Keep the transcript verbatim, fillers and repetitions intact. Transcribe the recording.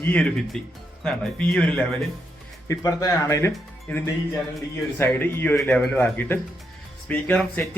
ഈ ഒരു ഭിത്തി ഇതാണ് ഇപ്പൊ ഈ ഒരു ലെവല്. ഇപ്പുറത്തെ ആണേലും ഇതിന്റെ ഈ ജനലിന്റെ ഈ ഒരു സൈഡ് ഈ ഒരു ലെവലും ആക്കിയിട്ട് സ്പീക്കറും സെറ്റ്.